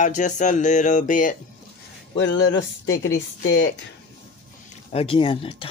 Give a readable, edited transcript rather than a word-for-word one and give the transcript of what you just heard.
Just a little bit with a little stickity stick. Again,